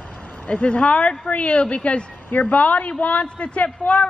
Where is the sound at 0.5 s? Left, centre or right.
Left.